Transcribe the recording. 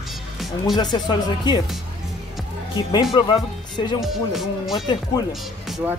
Alguns acessórios aqui que bem provável que seja um cooler, um water cooler.